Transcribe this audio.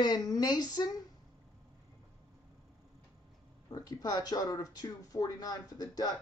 Noesen. Rookie patch auto out of 249 for the Ducks.